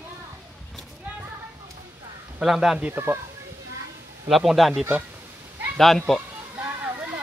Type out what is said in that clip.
Walang daan dito po. Wala pong daan dito. Daan po.